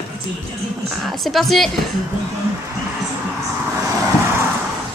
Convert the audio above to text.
Ah, c'est parti.